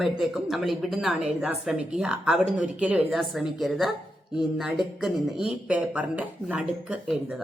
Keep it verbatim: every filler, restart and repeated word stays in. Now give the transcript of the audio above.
ത്തേക്കും നമ്മൾ ഇവിടുന്നാണ് എഴുതാൻ ശ്രമിക്കുക. അവിടുന്ന് ഒരിക്കലും എഴുതാൻ ശ്രമിക്കരുത്. ഈ നടുക്ക് നിന്ന്, ഈ പേപ്പറിന്റെ നടുക്ക് എഴുതുക.